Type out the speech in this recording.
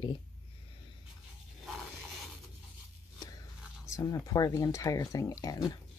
So I'm going to pour the entire thing in.